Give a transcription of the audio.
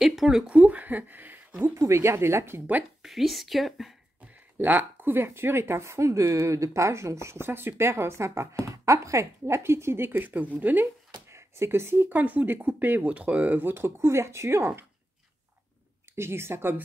Et pour le coup, vous pouvez garder la petite boîte puisque la couverture est un fond de page. Donc, je trouve ça super sympa. Après, la petite idée que je peux vous donner, c'est que si quand vous découpez votre couverture, je dis ça comme